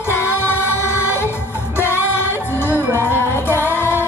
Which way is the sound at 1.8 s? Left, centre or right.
Right.